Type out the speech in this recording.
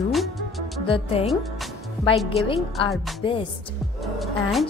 Do the thing by giving our best and